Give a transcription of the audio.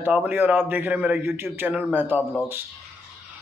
मेहताब अली और आप देख रहे हैं मेरा YouTube channel Mehtab vlogs.